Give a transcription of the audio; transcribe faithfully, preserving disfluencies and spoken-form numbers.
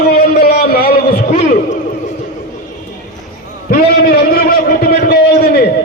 వందల నాలుగు స్కూళ్ళు. పిల్లలు, మీరు అందరూ కూడా గుర్తుపెట్టుకోవాలి దీన్ని.